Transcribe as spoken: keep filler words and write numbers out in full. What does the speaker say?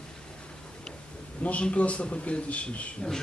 Можем просто попеть еще чуть-чуть.